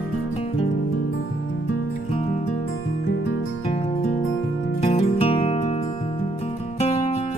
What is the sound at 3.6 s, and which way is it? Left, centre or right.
Music, left.